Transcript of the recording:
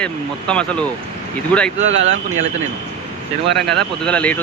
మొత్తం అసలు ఇది కూడా అవుతుందో కాదా అనుకుని అయితే నేను శనివారం కదా పొద్దుగల లేట్.